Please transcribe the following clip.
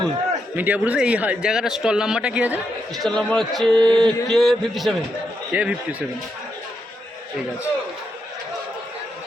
মিডিয়াপুরুষে। এই জায়গাটার স্টল নাম্বারটা কি আছে? স্টল নাম্বার হচ্ছে K57। K57, ঠিক আছে।